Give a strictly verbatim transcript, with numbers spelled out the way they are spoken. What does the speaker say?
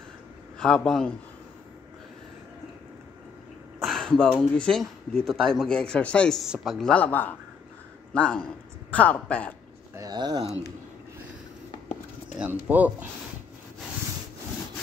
Habang bagong gising, dito tayo mag-exercise sa paglalaba ng carpet. Ayan. Ayan po.